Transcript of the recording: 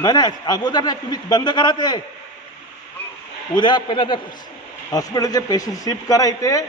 नाही नाही, अगोदर नाही, तुम्ही बंद करा ते. उद्या पहिला त्या हॉस्पिटलचे पेशंट शिफ्ट करा इथे.